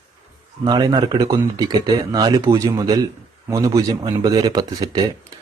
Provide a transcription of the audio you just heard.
നാളെ നറുക്കെടുക്കുന്ന ടിക്കറ്റ് 40 മുതൽ 309 വരെ 10 സെറ്റ്.